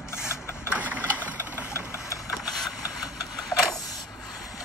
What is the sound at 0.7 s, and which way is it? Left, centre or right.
Sewing machine, right.